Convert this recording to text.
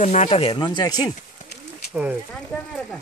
नाटक हेर्नुहुन्छ एकछिन?